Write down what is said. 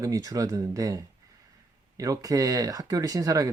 줄어드는데 이렇게 학교를 신설하게.